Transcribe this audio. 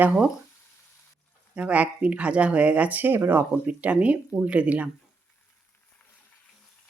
হোক। দেখো এক পিঠ ভাজা হয়ে গেছে, এবারে অপর পিঠটা আমি উল্টে দিলাম।